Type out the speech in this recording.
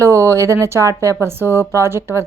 ఏదైనా chart papers, project work.